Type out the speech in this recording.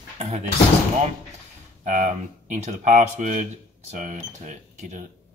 There's system on. Enter the password, so to get it.